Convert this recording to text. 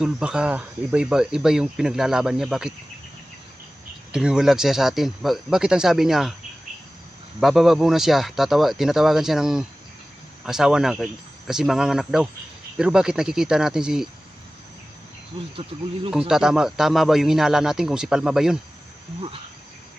Tol, baka iba yung pinaglalaban niya. Bakit tumiwalag siya sa atin? Bakit ang sabi niya, bababa muna siya, tinatawagan siya ng asawa na kasi manganganak daw. Pero bakit nakikita natin si, kung tama ba yung hinala natin, kung si Palma ba yun? Oo nga.